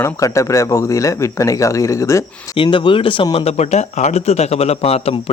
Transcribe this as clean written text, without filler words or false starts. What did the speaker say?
கட்டப்பிராய் பகுதியில் விற்பனைக்காக இருக்குது. இந்த வீடு சம்பந்தப்பட்ட அடுத்த தகவலை பார்த்தோம்.